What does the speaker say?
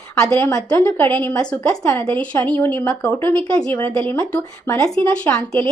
ಆದರೆ ಮತ್ತೊಂದು ಕಡೆ ನಿಮ್ಮ ಸುಖ ಸ್ಥಾನದಲ್ಲಿ ಶನಿಯು ನಿಮ್ಮ ಕೌಟುಂಬಿಕ ಜೀವನದಲ್ಲಿ ಮತ್ತು ಮನಸ್ಸಿನ ಶಾಂತಿಯಲ್ಲಿ.